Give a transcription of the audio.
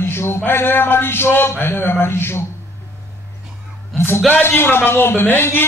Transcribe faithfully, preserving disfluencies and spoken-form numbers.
Maeneo ya malisho, maeneo ya malisho. Mfugaji una mang'ombe mengi.